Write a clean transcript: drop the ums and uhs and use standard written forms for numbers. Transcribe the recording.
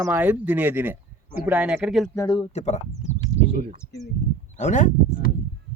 దినే దినే. ఇప్పుడు ఆయన ఎక్కడికి వెళ్తున్నాడు? తిప్పరా సూర్యుడు. అవునా?